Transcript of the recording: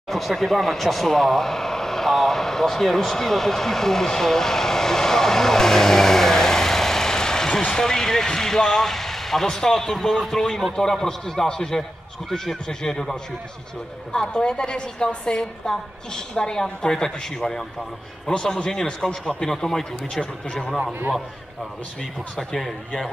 V podstatě byla nadčasová a vlastně ruský letecký průmysl dneska Andulu modernizuje, zůstaly jí dvě křídla a dostala turbovrtulový motor a prostě zdá se, že skutečně přežije do dalšího tisíciletí. A to je tedy, říkal si, ta tižší varianta. To je ta tižší varianta, ano. Ono samozřejmě dneska už chlapi na to mají tlumiče, protože ona Andula ve své podstatě je.